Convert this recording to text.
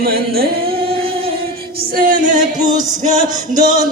Мене все не пуска.